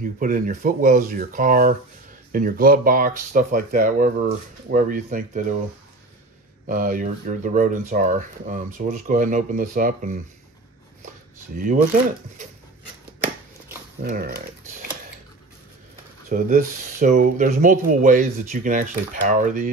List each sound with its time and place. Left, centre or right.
0.2 s speech: right
6.7 s speech: right
11.5 s speech: right
14.0 s dog: right
16.3 s speech: right